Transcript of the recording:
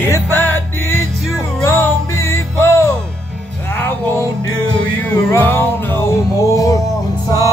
If I did you wrong before, I won't do you wrong no more.